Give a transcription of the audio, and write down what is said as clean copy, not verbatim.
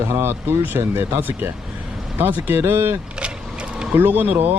하나, 둘, 셋, 넷, 다섯 개. 다섯 개를 글루건으로.